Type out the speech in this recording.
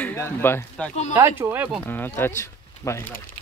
Bye. Tacho, Evo. Ah, tacho. Bye.